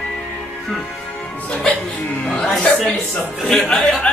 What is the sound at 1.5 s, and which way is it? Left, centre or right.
Speech, centre.